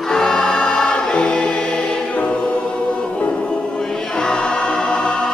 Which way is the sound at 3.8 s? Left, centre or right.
Centre.